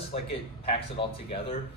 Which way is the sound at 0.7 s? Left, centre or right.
Centre.